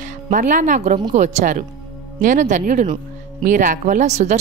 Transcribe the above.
మరలా నా గృహముకు వచ్చారు. నేను ధన్యుడును. మీ రాక వల్ల.